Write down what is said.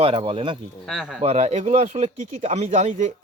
বয়রা বলে নাকি? হ্যাঁ হ্যাঁ। বয়রা এগুলো আসলে কি কি আমি জানি যে।